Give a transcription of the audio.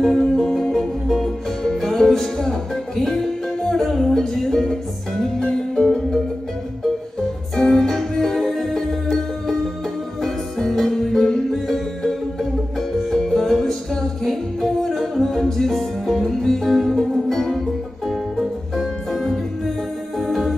Vai buscar quem mora longe, sonho meu, sonho meu, sonho meu. Vai buscar quem mora longe, sonho meu, sonho meu.